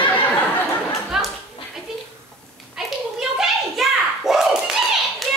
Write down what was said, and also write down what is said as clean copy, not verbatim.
Well, I think we'll be okay. Yeah. We did it!